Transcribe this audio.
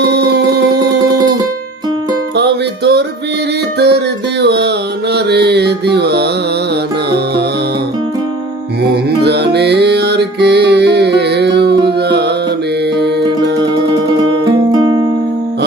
আমি তোর পীড়িতের দিওয়ানা রে দিওয়ানা, মন জানে আর কেউ জানে না।